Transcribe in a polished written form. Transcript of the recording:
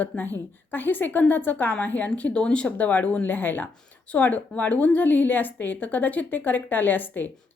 नाही. काही सेकंदाचं काम आहे आणखी दोन शब्द वाढवून लिहायला. सो वाढवून जर लिहिले असते तर कदाचित ते करेक्ट आले असते.